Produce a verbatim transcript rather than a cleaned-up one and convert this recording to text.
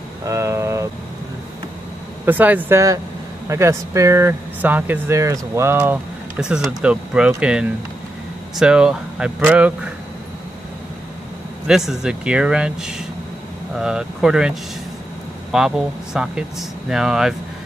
Uh, besides that, I got spare sockets there as well. This is the broken. So I broke. This is the gear wrench, uh, quarter inch bobble sockets. Now I've